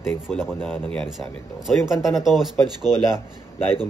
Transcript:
Thankful ako na nangyari sa amin to. So yung kanta na to, Sponge Cola, lagi kong